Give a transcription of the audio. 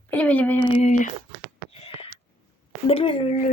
Bili bili bili bili. Bili bili.